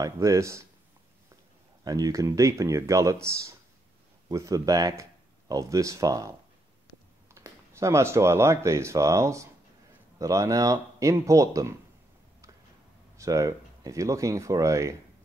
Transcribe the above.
Like this, and you can deepen your gullets with the back of this file. So much do I like these files that I now import them. So if you're looking for a